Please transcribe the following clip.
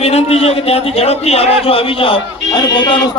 વિનંતી છે કે ત્યાંથી ઝડપથી આ બાજુ આવી જાઓ અને પોતાનું.